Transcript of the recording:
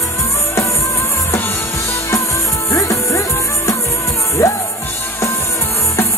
เฮ้ยเฮ้ย เฮ้ย